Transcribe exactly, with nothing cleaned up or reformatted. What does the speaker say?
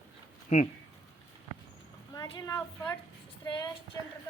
हं. माझे नाव फड श्रेयस चंद्रकांत.